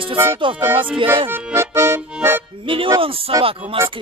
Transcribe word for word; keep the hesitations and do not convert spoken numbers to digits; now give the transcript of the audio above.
Цветов-то в Москве, да? Миллион собак в Москве.